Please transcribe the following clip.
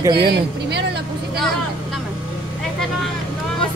Que viene. Primero la pusiste no, esta no.